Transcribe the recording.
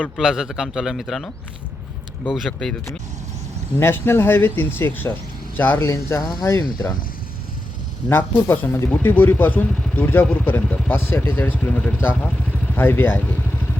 Toll प्लाझाचं काम चालू आहे मित्रांनो, बघू शकता इथं तुम्ही. नॅशनल हायवे 361, 4 लेनचा हा हायवे मित्रांनो. नागपूरपासून म्हणजे बुटीबोरीपासून तुळजापूरपर्यंत 548 किलोमीटरचा हा हायवे आहे.